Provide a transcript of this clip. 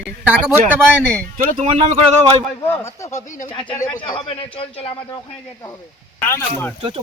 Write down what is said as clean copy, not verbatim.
টাকা ভরতে পারে না। চলো, তোমার নামে করে দাও ভাই। ভাই। আমার তো হবেই না, আমি চাচার কাছে হবে না, চল চল, আমাদের ওখানে যেতে হবে। চল।